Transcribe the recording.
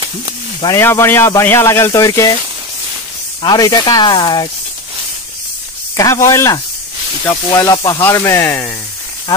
बढ़िया बढ़िया बढ़िया लागल तोड़ के। और এটা कहाँ पोएल ना? এটা पोएला पहाड़ में।